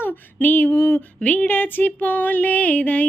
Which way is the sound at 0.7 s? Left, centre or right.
Left.